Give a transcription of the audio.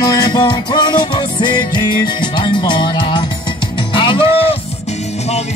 Não é bom quando você diz que vai embora. Alô, Paulo.